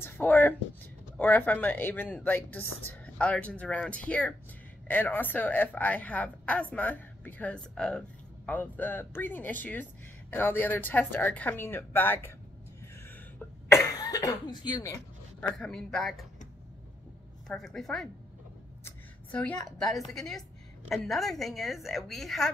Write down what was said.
For, or if I'm even like just allergens around here, and also if I have asthma because of all of the breathing issues, and all the other tests are coming back, excuse me, are coming back perfectly fine. So yeah, that is the good news. Another thing is we have